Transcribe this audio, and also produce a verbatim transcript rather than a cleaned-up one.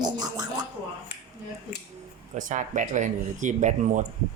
ก็ชาร์จแบตไว้อยู่ที่แบตหมด